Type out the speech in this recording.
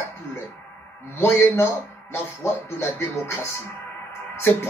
Moyennant la voie de la démocratie. C'est